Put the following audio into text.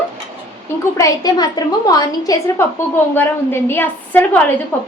ఇంక ఇప్పుడైతే మాత్రము మార్నింగ్ చేసిన పప్పు గోంగూర ఉందండి, అస్సలు బాగాలేదు పప్పు.